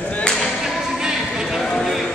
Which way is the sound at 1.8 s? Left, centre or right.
Centre.